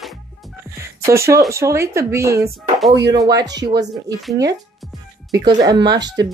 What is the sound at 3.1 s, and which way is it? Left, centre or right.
A woman's voice, centre.